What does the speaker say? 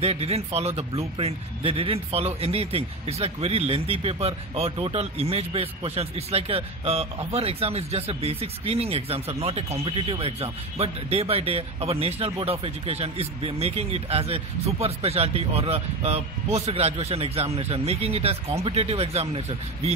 They didn't follow the blueprint. They didn't follow anything. It's like very lengthy paper or total image-based questions. It's like our exam is just a basic screening exam, sir, not a competitive exam. But day by day, our National Board of Education is making it as a super specialty or a post-graduation examination, making it as competitive examination. We